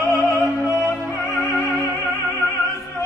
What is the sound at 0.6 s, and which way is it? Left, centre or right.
Music, left.